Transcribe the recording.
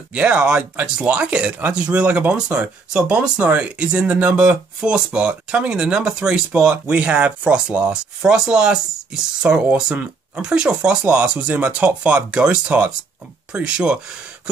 Yeah, I just like it. I just really like Abomasnow. So Abomasnow is in the number 4 spot. Coming in the number 3 spot, we have Froslass. Froslass is so awesome. I'm pretty sure Froslass was in my top 5 ghost types. I'm pretty sure.